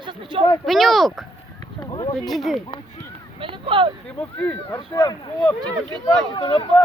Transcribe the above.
Бенюк! Відійди. Тимофій, Артем, хлопці, ви не бачите, напад.